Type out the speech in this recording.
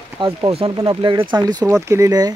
आज पावसानं पण आपल्याकडे चांगली सुरुवात केलेली आहे.